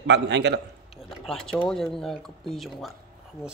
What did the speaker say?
បើកមួយឯងគាត់ ដាក់ផ្លាស់ចូលយើង copy ចង្វាក់។